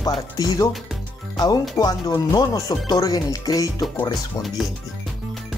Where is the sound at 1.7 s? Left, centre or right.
Left.